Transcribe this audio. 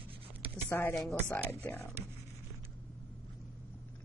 The side angle side theorem.